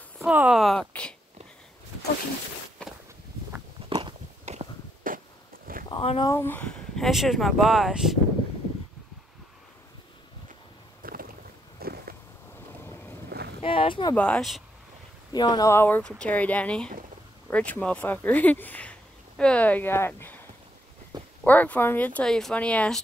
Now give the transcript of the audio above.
Fuck. Fucking. Oh no. That's just my boss. Yeah, that's my boss. You don't know I work for Terry Danny. Rich motherfucker. Oh, God. Work for him, he'll tell you funny ass.